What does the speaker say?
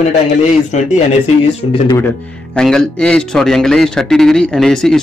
Angle A is 20 and AC is 20 centimeter. Angle A is 30 degree and AC is